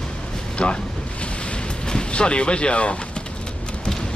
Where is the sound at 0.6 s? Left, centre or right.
Left.